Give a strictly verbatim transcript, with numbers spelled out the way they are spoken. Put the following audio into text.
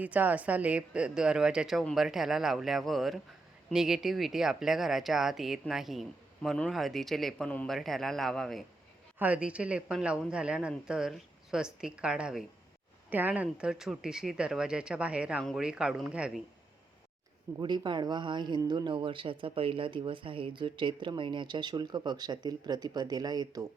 हळदीचा असा लेप दरवाजाच्या उंबरठ्याला लावल्यावर निगेटिव्हिटी आपल्या घराच्या आत येत नाही, म्हणून हळदीचे लेपन उंबरठ्याला लावावे. हळदीचे लेपन लावून झाल्यानंतर स्वस्तिक काढावे. त्यानंतर छोटीशी दरवाजाच्या बाहेर रांगोळी काढून घ्यावी. गुढीपाडवा हा हिंदू नववर्षाचा पहिला दिवस आहे, जो चैत्र महिन्याच्या शुक्ल पक्षातील प्रतिपदेला येतो.